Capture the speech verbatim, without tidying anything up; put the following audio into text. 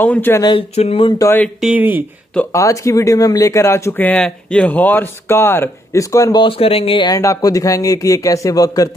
Own channel Chunmun toy T V. तो आज की वीडियो में हम लेकर आ चुके हैं ये हॉर्स कार। इसको अनबॉक्स करेंगे एंड आपको दिखाएंगे कि ये कैसे वर्क करती।